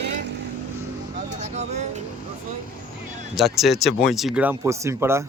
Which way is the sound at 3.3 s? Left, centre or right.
Centre.